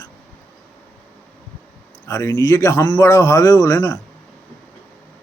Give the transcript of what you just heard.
আর এই নিজেকে হামবড়া ভাবে বলে না।